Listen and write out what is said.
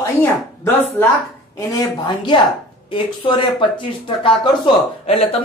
અહીંયા 10 લાખ એને ભાંગ્યા 125% કરશો એટલે તમને.